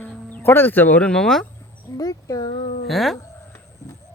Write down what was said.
কটা দেখতে যাবো হরিণ মামা? দুটো। হ্যাঁ।